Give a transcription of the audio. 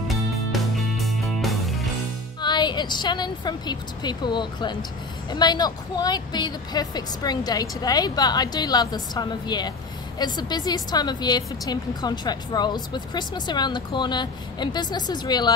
Hi, it's Shannon from People to People Auckland. It may not quite be the perfect spring day today, but I do love this time of year. It's the busiest time of year for temp and contract roles, with Christmas around the corner and businesses realising